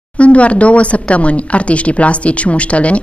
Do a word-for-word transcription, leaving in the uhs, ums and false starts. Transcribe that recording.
În doar două săptămâni, artiștii plastici mușteleni.